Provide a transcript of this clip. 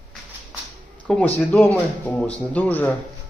Комусь відомий, комусь не дуже.